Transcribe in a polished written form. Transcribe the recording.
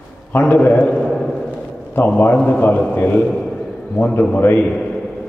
ஆண்டவர் தாம் வாழ்ந்த காலத்தில் 3 முறை.